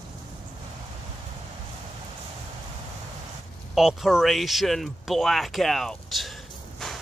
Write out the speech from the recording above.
Operation Blackout.